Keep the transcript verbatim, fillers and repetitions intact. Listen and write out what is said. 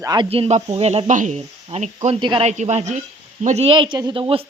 आजीन बापू गेलात बाहेर. आणि कोणती करायची भाजी म्हणजे यायच्या तिथं वस्तू.